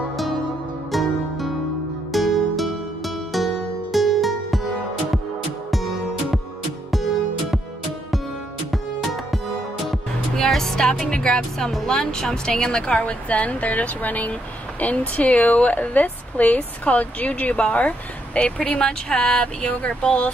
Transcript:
We are stopping to grab some lunch. I'm staying in the car with Zen. They're just running into this place called Jujubar. They pretty much have yogurt bowls.